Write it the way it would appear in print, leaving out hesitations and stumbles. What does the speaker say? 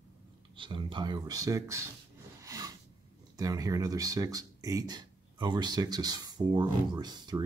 7 pi over 6. Down here another 6. 8 over 6 is 4 over 3.